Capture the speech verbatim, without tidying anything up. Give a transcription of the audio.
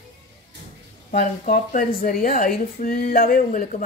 பாருங்க, காப்பர் சரியா. இது ஃபுல்லாகவே உங்களுக்கு.